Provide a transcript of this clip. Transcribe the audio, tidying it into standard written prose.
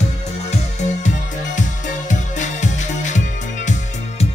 (no speech)